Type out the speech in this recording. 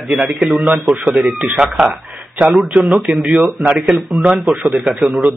রাজ্যে নারিকেল উন্নয়ন পর্ষদের একটি শাখা চালুর জন্য কেন্দ্রীয় নারিকেল উন্নয়ন পর্ষদের কাছে অনুরোধ।